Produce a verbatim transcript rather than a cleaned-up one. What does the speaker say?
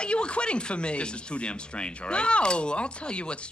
You were quitting for me. This is too damn strange, all right? No, I'll tell you what's